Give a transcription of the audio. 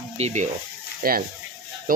BBO. Ayan.